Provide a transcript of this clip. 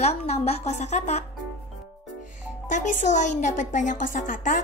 Menambah kosakata. Tapi selain dapat banyak kosakata,